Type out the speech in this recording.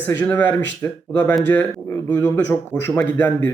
Mesajını vermişti. Bu da bence duyduğumda çok hoşuma giden bir